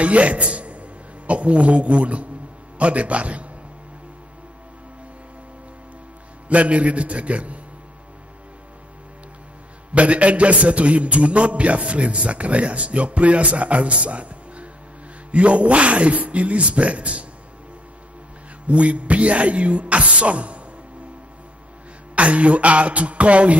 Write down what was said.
Yet ọkwụghị ụgwọ ụlọ, ọ dị barren. Let me read it again. But the angel said to him, "Do not be afraid, Zacharias. Your prayers are answered. Your wife, Elizabeth, will bear you a son, and you are to call